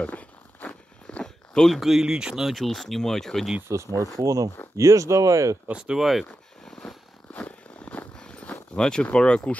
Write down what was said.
Только Ильич начал снимать, ходить со смартфоном. Ешь давай, остывает. Значит, пора кушать.